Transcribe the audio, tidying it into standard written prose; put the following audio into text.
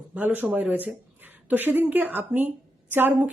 ভালো সময় রয়েছে। তো সেদিনকে আপনি চারমুখী।